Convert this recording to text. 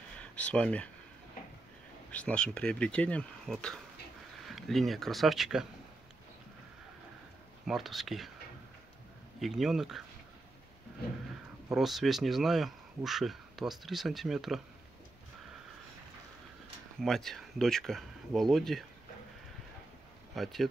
С вами, с нашим приобретением. Вот линия красавчика. Мартовский ягненок. Рост, вес не знаю. Уши 23 сантиметра. Мать, дочка Володи. Отец.